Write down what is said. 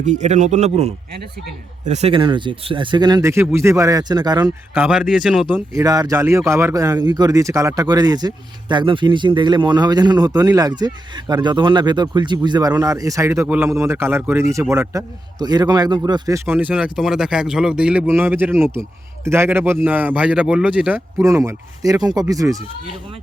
কি এটা নতুন না পুরনো? এটা সেকেন্ড হ্যান্ড। এটা সেকেন্ড হ্যান্ড রয়েছে। সেকেন্ড হ্যান্ড দেখে বুঝতেই পারা যাচ্ছে না, কারণ কাভার দিয়েছে নতুন, এটা আর জালিও কাভার ই করে দিয়েছে, কালারটা করে দিয়েছে। তো একদম ফিনিশিং দেখলে মনে হবে যেন নতুনই লাগছে, কারণ যতক্ষণ না ভেতর খুলছি বুঝতে পারবো না। আর এই সাইডে তো বললাম তোমাদের কালার করে দিয়েছে বর্ডারটা। তো এরকম একদম পুরো ফ্রেশ কন্ডিশন আছে। তোমরা দেখা এক ঝলক দেখলে মনে হবে যে এটা নতুন। তো জায়গাটা ভাই যেটা বললো যে এটা পুরোনো মাল, তো এরকম কপিস রয়েছে। এরকমই।